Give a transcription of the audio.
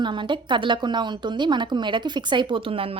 అంటే కదలకుండా ఉంటుంది, మనకు మెడకి ఫిక్స్ అయిపోతుంది అనమాట.